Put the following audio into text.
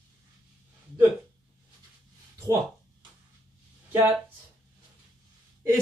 2, 3, 4 et